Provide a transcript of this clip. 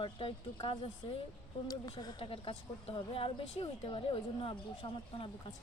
ঘরটা একটু কাজ আছে, 15-20 হাজার টাকার কাজ করতে হবে, আর বেশি হইতে পারে। ওই জন্য আব্বু সামর্থ্য না, আব্বু কাজ।